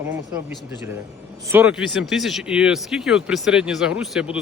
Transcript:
По-моєму, 48 тисяч гривень. 48 тисяч. І скільки от при середній загрузці я буду